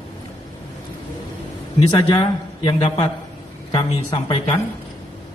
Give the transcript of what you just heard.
Ini saja yang dapat kami sampaikan.